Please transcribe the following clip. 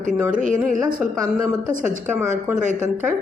ನೋಡ್ರಿ. ಏನೂ ಇಲ್ಲ, ಸ್ವಲ್ಪ ಅನ್ನ ಮತ್ತು ಸಜ್ಜಕ ಮಾಡ್ಕೊಂಡ್ರೆ ಆಯ್ತಂತೇಳಿ.